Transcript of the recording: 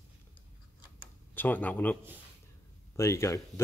Tighten that one up. There you go.